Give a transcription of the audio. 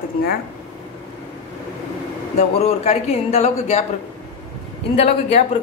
பார்த்துக்குங்க. இந்த ஒரு ஒரு கறிக்கும் இந்த அளவுக்கு கேப் இருக்கு, இந்த அளவுக்கு கேப்.